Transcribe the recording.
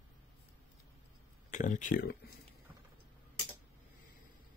Kind of cute.